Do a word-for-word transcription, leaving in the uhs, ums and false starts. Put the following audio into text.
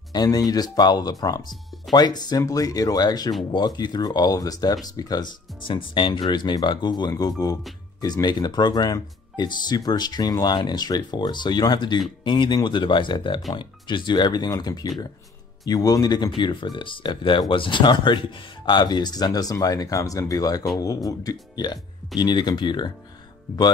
And then you just follow the prompts. Quite simply, it'll actually walk you through all of the steps because since Android is made by Google and Google is making the program, it's super streamlined and straightforward. So you don't have to do anything with the device at that point. Just do everything on the computer. You will need a computer for this, if that wasn't already obvious, 'cause I know somebody in the comments is gonna be like, oh, do-. Yeah, you need a computer. But